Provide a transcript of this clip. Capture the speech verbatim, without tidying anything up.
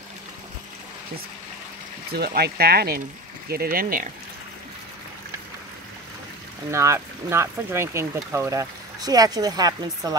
Just do it like that and get it in there. Not, not for drinking, Dakota. She actually happens to like.